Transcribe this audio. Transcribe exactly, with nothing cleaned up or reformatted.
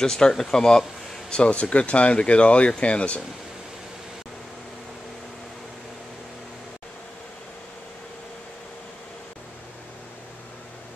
Just starting to come up, so it's a good time to get all your cannas in.